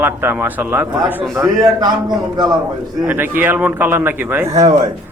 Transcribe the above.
কালারটা মাশাআল্লাহ খুবই সুন্দর। সেই একটা আনকমন কালার ভাই। এটা কি অ্যালমন্ড কালার নাকি ভাই? হ্যাঁ ভাই।